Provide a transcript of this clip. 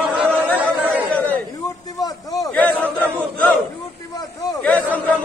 నివృత్తి వద్దు. నివృత్తి వద్దు.